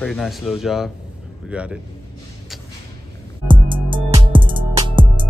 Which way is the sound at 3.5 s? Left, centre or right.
Centre.